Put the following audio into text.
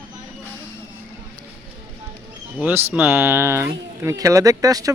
উসমান, তুমি খেলা দেখতে আসছো?